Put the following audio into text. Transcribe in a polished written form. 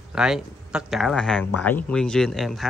Đấy, tất cả là hàng bãi nguyên zin em tháo.